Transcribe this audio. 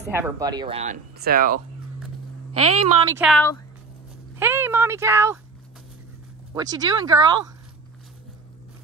To have her buddy around. So, hey, mommy cow. Hey, mommy cow. What you doing, girl?